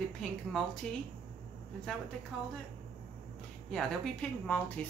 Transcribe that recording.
The pink multi, is that what they called it? Yeah, they'll be pink multi.